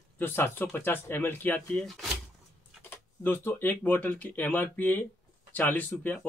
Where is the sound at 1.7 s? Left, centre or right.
Centre.